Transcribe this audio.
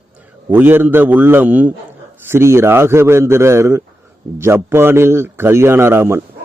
உயர்ந்த உள்ளம் ஸ்ரீ ராகவேந்திரர் ஜப்பானில் கல்யாணராமன்.